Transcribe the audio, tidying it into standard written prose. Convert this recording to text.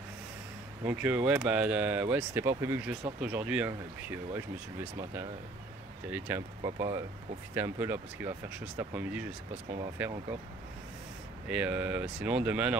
Donc ouais, c'était pas prévu que je sorte aujourd'hui, hein. Et puis ouais, je me suis levé ce matin. J'ai dit tiens, pourquoi pas profiter un peu là, parce qu'il va faire chaud cet après-midi, je sais pas ce qu'on va faire encore. Et sinon demain.